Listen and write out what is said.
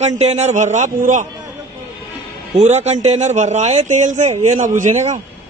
Container भर रहा, पूरा पूरा कंटेनर भर रहा है तेल से, ये ना बुझने का।